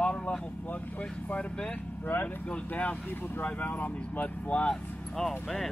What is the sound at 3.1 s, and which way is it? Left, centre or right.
Speech, left.